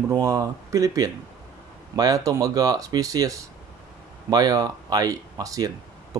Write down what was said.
Menua Filipin. Baya tu mega spesies baya ai masin.